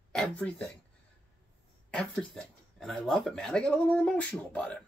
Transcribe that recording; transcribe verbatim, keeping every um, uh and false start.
Everything. Everything. And I love it, man. I get a little emotional about it.